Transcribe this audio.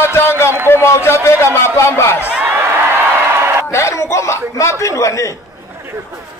Tanga mukoma uchapfeka mapambasi. Ndakati mukoma mapindwa nei?